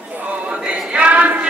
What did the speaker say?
Oh, the young.